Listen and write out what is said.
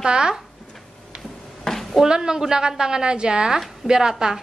Ulun menggunakan tangan aja biar rata.